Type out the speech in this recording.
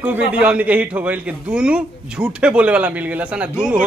Video हमनी के hit हो गइल कि दोनों झूठे बोले वाला मिल गेल ना दोनों।